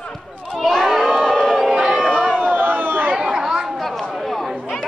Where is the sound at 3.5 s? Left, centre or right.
Centre.